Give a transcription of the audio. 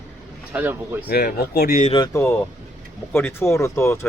찾아보고 있습니다. 네, 먹거리를 또 먹거리 투어로 또.